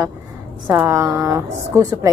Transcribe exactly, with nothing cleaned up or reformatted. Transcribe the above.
sa school supply.